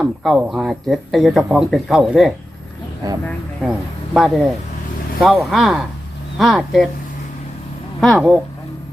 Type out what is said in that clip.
957ตีเจ้าของเป็นเก้าเด้ ครับ บ้านเด้955756